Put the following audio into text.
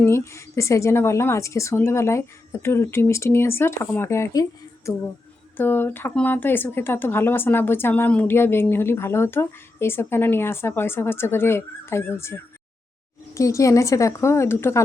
তো সেই জন্য বললাম আজকে সন্ধ্যেবেলায় একটু রুটি মিষ্টি নিয়ে এসো, ঠাকুমাকে আর কি দেবো। তো ঠাকুমা তো এসব খেতে এত ভালোবাসে না, বলছে আমার মুড়ি আর বেগনি হলেই ভালো হতো, এইসব কেন নিয়ে আসা পয়সা খরচা করে, তাই বলছে। কী কী এনেছে দেখো, দুটো।